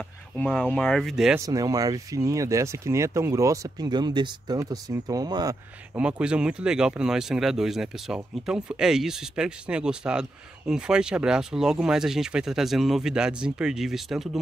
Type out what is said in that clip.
Uma árvore dessa, né? Uma árvore fininha dessa, que nem é tão grossa, pingando desse tanto assim. Então é uma coisa muito legal para nós sangradores, né, pessoal? Então é isso, espero que vocês tenham gostado. Um forte abraço. Logo mais a gente vai estar trazendo novidades imperdíveis, tanto do